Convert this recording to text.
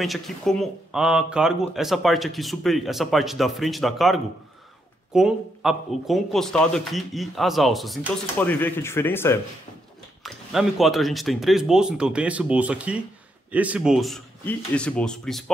Aqui como a cargo, essa parte aqui super, essa parte da frente da cargo com o costado aqui e as alças. Então vocês podem ver que a diferença é, na M4 a gente tem três bolsos, então tem esse bolso aqui, esse bolso e esse bolso principal.